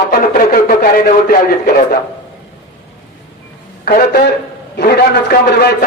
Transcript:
आपण प्रकल्प कार्यालयावरती आयोजित केला होता. खर तर हिडा नुकसान भरपाई.